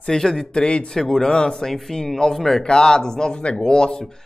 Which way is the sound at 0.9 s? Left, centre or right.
Centre.